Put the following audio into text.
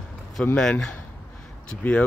For men to be able